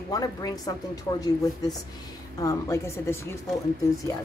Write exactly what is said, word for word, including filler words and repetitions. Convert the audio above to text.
Want to bring something towards you with this, um, like I said, this youthful enthusiasm.